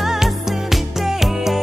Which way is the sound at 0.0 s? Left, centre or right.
Centre.